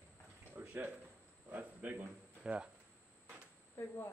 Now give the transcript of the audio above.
Oh shit. Well, that's the big one. Yeah. Big what?